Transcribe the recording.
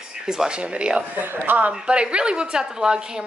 He's watching a video. But I really whipped out the vlog camera.